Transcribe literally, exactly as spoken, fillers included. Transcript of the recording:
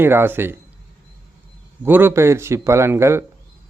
ராசி குரு பெயர்ச்சி பலன்கள்.